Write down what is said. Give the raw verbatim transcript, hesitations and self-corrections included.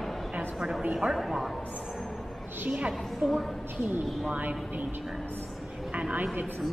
As part of the art walks. She had fourteen live painters, and I did some.